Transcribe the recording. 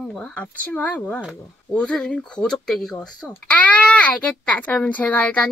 거야? 앞치마야 뭐야 이거? 옷에 거적대기가 왔어. 아, 알겠다. 여러분 제가 일단